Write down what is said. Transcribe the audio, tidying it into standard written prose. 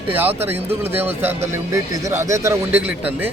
ಯಾವ ಥರ ಹಿಂದೂಗಳ ದೇವಸ್ಥಾನದಲ್ಲಿ ಉಂಡಿ ಇಟ್ಟಿದ್ದಾರೆ, ಅದೇ ಥರ ಉಂಡಿಗಳಿಟ್ಟಲ್ಲಿ.